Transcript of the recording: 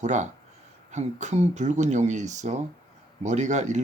보라, 한 큰 붉은 용이 있어 머리가.